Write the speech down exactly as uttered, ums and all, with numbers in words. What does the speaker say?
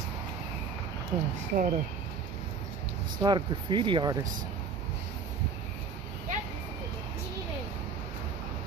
Oh, it's a lot of, it's a lot of graffiti artists. Yep, this is a graffiti.